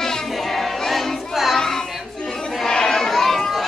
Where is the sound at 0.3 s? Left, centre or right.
Centre.